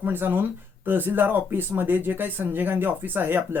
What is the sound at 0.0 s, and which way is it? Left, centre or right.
Speech, right.